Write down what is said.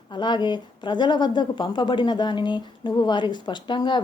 అలాగే ప్రజల వద్దకు పంపబడిన దానిని నువ్వు వారికి స్పష్టంగా.